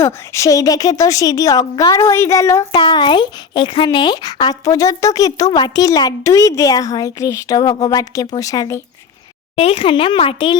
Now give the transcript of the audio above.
সেই দেখে তো সিদি অজ্ঞান হয়ে গেল। তাই এখানে আজ পর্যন্ত কিন্তু মাটির লাড্ডুই দেয়া হয় কৃষ্ণ ভগবানকে প্রসাদে। এইখানে মাটির।